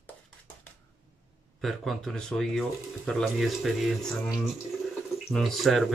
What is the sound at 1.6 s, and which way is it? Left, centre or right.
Speech, centre.